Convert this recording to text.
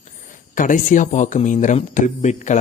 கடைசியாக பார்க்கும் இயந்திரம் ட்ரிப் பெட்.